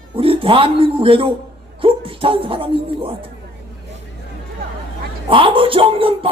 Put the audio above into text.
우리 대한민국에도 그 비슷한 사람이 있는 것 같아요. 아무 죄 없는.